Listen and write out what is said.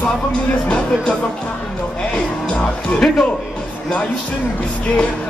Top of me is nothing 'cause I'm counting no A. Nah, I couldn't. Listo. Now you shouldn't be scared.